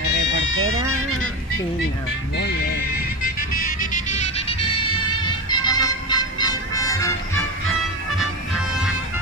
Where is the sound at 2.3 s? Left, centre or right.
Left; by 7.1 s centre.